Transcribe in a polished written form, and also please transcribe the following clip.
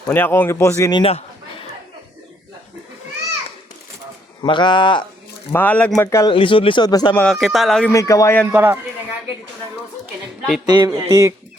Muna ako ang i-post ganina. Maka bahalag magkalisod-lisod basta makakita lagi may kawayan para iti.